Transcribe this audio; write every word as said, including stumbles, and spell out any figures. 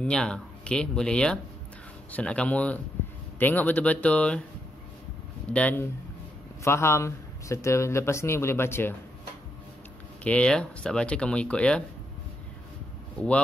Nya. Okey, boleh ya? So nak kamu tengok betul-betul dan faham serta lepas ni boleh baca. Okey ya, Ustaz baca, kamu ikut ya.